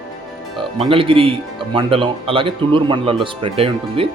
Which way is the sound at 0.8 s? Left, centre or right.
Centre.